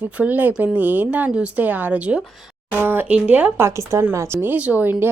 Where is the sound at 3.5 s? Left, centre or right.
Right.